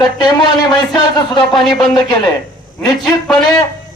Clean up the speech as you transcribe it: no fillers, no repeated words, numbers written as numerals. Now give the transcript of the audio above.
तर टेंभू आणि म्हैसाळचं सुद्धा पाणी बंद केलंय. निश्चितपणे.